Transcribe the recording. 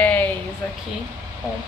10 aqui com